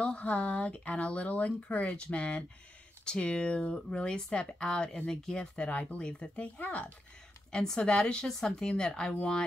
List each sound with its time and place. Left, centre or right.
0.0 s speech: left
5.7 s speech: left
7.5 s speech: centre